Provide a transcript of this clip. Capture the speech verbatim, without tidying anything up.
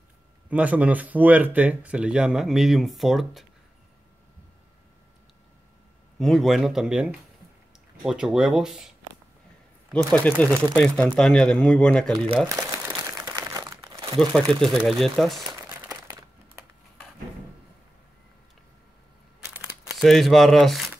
Más o menos fuerte, se le llama, medium fort. Muy bueno también. Ocho huevos. Dos paquetes de sopa instantánea de muy buena calidad. Dos paquetes de galletas. Seis barras.